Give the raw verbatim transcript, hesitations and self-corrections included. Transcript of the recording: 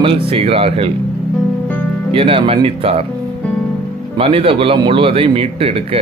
செய்கிறார்கள் என மன்னித்தார். மனிதகுலம் முழுவதை மீட்டு எடுக்க.